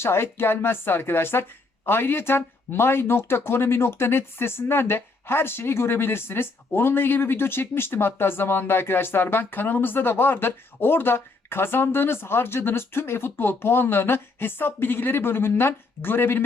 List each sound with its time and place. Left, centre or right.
0.0 s a woman's voice: left